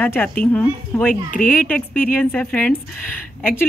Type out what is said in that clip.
चाहती हूँ। वो एक ग्रेट एक्सपीरियंस है फ्रेंड्स। एक्चुअली।